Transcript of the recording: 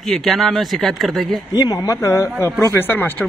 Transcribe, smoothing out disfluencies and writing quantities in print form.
ये क्या नाम है शिकायत करते हैं? ये मोहम्मद प्रोफेसर मास्टर।